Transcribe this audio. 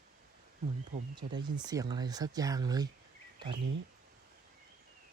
เหมือนผมจะได้ยินเสียงอะไรสักอย่างเลย ตอนนี้